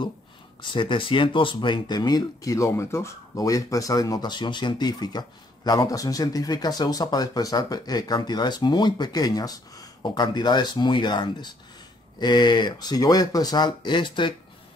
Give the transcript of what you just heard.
720.000 kilómetros. Lo voy a expresar en notación científica. La notación científica se usa para expresar cantidades muy pequeñas o cantidades muy grandes. Si yo voy a expresar este